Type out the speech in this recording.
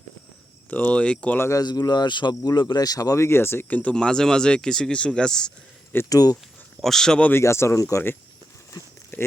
তো এই কলা গাছগুলো আর সবগুলো প্রায় স্বাভাবিকই আছে, কিন্তু মাঝে মাঝে কিছু কিছু গাছ একটু অস্বাভাবিক আচরণ করে।